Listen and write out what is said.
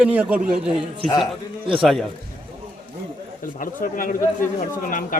নিয়ে করবে এসআইআর। তাহলে ভারত সরকার নাগরিকত্ব দিয়েছে, ভারত সরকার নাম।